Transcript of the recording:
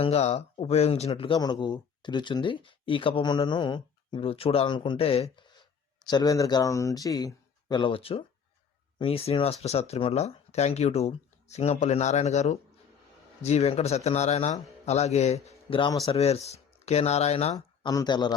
ఉపయోగించినట్లుగా మనకు తెలుస్తుంది. ఈ కప్పమండను మీరు చూడాలనుకుంటే చలివేంద్ర గ్రామం నుంచి వెళ్ళవచ్చు. మీ Srinivas Prasad Tirumala. Thank you to Singampalli Narayana గారు, జి వెంకట సత్యనారాయణ, అలాగే గ్రామ సర్వేయర్స్ కె నారాయణ, అనంత.